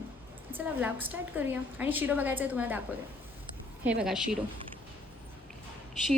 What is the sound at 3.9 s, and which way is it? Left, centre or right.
Speech, centre.